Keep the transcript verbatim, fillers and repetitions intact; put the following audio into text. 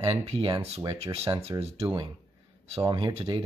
N P N switch or sensor is doing. So I'm here today to